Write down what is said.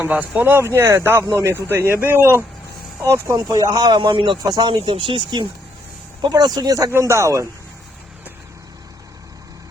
Was ponownie, dawno mnie tutaj nie było. Odkąd pojechałem aminokwasami, tym wszystkim, po prostu nie zaglądałem.